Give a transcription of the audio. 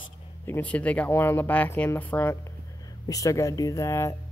You can see they got one on the back and the front. We still got to do that.